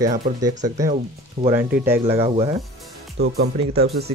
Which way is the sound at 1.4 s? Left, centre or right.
Centre.